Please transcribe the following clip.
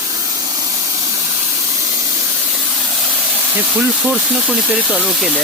हे फुल फोर्सनं कोणीतरी चालू केलं.